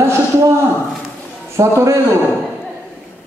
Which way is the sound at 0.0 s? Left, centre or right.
Right.